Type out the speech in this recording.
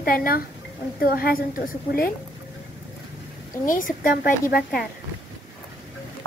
Tanah untuk khas untuk sukulen. Ini sekam padi bakar.